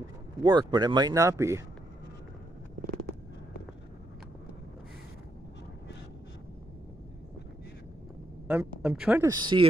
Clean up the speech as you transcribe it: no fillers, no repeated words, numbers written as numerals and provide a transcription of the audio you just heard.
work, but it might not be. I'm trying to see